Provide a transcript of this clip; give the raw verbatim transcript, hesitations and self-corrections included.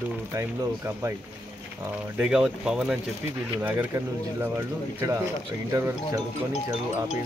టైంలో ఒక అబ్బాయి డేగావత్ పవన్ అని చెప్పి, వీళ్ళు నాగర్ కర్నూలు జిల్లా వాళ్ళు, ఇక్కడ ఇంటర్ వరకు చదువుకొని చదువు ఆపేసి.